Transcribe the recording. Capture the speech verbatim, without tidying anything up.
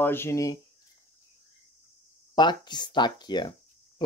Pachystachya.